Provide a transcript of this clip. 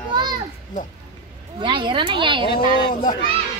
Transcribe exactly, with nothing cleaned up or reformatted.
ल। यहाँ हेर न, यहाँ हेर। ल।